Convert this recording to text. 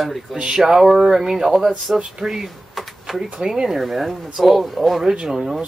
The shower, I mean, all that stuff's pretty clean in there, man. It's all original, you know.